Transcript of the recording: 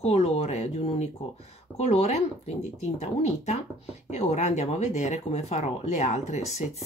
Colore, di un unico colore, quindi tinta unita. E ora andiamo a vedere come farò le altre sezioni.